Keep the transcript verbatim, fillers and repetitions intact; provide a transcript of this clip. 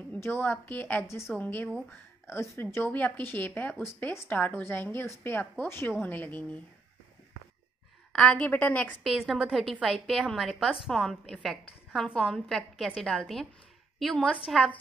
जो आपके एजेस होंगे वो उस जो भी आपकी शेप है उस पर स्टार्ट हो जाएंगे, उस पर आपको शो होने लगेंगे। आगे बेटा next page number thirty five पे हमारे पास फॉर्म इफेक्ट। हम फॉर्म इफेक्ट कैसे डालते हैं? You must have.